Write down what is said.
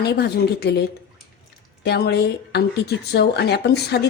भाजून घेतलेले आहेत, त्यामुळे आमटीची चव आणि आपण साधी.